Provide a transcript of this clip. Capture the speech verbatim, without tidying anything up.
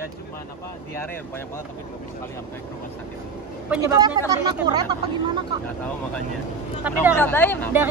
Ya cuman apa diare banyak banget, tapi dua kali sampai ke rumah sakit. Penyebabnya itu karena kuret apa gimana, Kak? Nggak tahu makanya. Tapi dari, dari